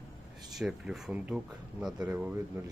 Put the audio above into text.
Щеплю фундук на деревовидну.